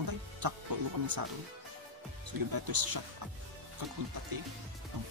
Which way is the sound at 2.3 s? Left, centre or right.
Right.